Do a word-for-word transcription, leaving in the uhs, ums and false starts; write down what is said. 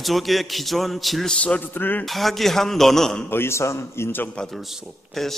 부족의 기존 질서를 파기한 너는 더 이상 인정받을 수 없다.